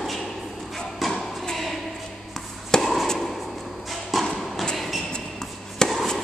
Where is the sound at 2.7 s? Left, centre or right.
Centre.